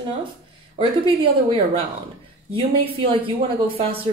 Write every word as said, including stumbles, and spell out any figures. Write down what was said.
Enough. Or it could be the other way around. You may feel like you wanna go faster.